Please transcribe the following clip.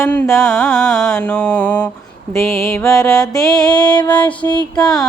ಬಂದಾನೋ ದೇವರ ದೇವ.